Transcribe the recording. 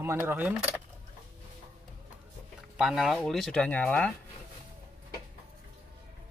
Bismillahirrahmanirrahim. Panel uli sudah nyala.